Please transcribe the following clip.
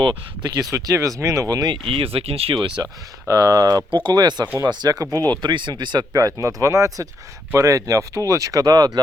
Такі суттєві зміни, вони і закінчилися. По колесах у нас, як і було, 3,75 на 12, передня втулочка, да, для